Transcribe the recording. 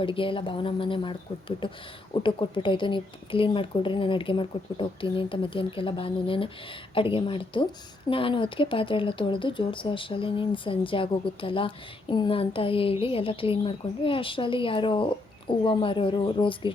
ಅಡುಗೆ ಎಲ್ಲ ಭಾವನಮ್ಮನೇ ಮಾಡಿಕೊಟ್ಬಿಟ್ಟು ಊಟಕ್ಕೆ ಕೊಟ್ಬಿಟ್ಟು ಹೋಯ್ತು. ನೀವು ಕ್ಲೀನ್ ಮಾಡಿಕೊಡ್ರಿ, ನಾನು ಅಡುಗೆ ಮಾಡಿಕೊಟ್ಬಿಟ್ಟು ಹೋಗ್ತೀನಿ ಅಂತ ಮಧ್ಯಾಹ್ನಕ್ಕೆಲ್ಲ ಭಾನುನೇ ಅಡುಗೆ ಮಾಡ್ತು. ನಾನು ಅದಕ್ಕೆ ಪಾತ್ರೆ ಎಲ್ಲ ತೊಳೆದು ಜೋಡಿಸೋ ಅಷ್ಟರಲ್ಲಿ ನೀನು ಸಂಜೆ ಆಗೋಗುತ್ತಲ್ಲ ಇನ್ನು ಅಂತ ಹೇಳಿ ಎಲ್ಲ ಕ್ಲೀನ್ ಮಾಡಿಕೊಂಡ್ವಿ. ಅಷ್ಟರಲ್ಲಿ ಯಾರೋ ಹೂವು ಮಾರೋರು ರೋಸ್ ಗಿಡ.